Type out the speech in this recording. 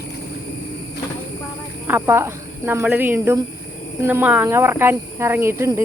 അപ്പോൾ നമ്മൾ വീണ്ടും ഇന്ന് മാങ്ങ വറക്കാൻ ഇറങ്ങിയിട്ടുണ്ട്.